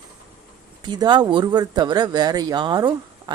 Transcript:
பிதா ஒருவர் தவிர வேற யாரும்.